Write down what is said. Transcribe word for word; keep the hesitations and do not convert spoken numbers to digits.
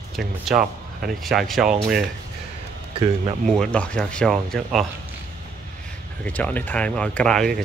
ចឹងមកចប់អានេះខ្ចៅខ្យងវាគឺអ្នកមួលដោះខ្ចៅខ្យងអញ្ចឹងអស់ហើយកញ្ចក់នេះថែមឲ្យក្រៅ។